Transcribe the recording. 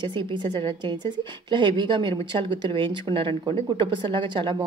ఈ pieces attach చేసేసి ఇట్లా హెవీగా మీరు ముత్యాల గుత్తులు వేయించుకున్నారనుకోండి, గుట్టపూసలాగా చాలా బాగుంటుంది.